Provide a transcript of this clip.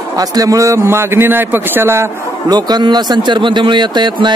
असल्यामुळं मागणी नाही पक्षाला, लोकांना संचारबंदीमुळे येता येत नाही.